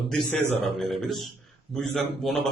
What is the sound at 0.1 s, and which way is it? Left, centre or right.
Speech, centre.